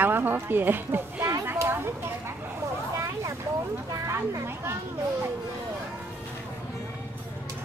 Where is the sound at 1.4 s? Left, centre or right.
Right.